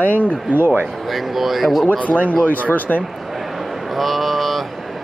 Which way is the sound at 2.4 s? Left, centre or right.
Left.